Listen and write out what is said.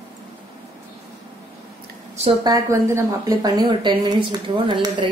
So back வந்து நம்ம apply பண்ணி ஒரு 10 மினிட்ஸ் விட்டுருவோம். நல்லா ட்ரை.